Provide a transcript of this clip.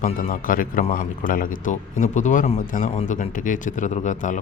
ಸ್ಪಂದನ ಕಾರ್ಯಕ್ರಮ ಹಮ್ಮಿಕೊಳ್ಳಲಾಗಿತ್ತು. ಇನ್ನು ಬುಧವಾರ ಮಧ್ಯಾಹ್ನ 1 ಗಂಟೆಗೆ ಚಿತ್ರದುರ್ಗ ತಾಲೂಕು.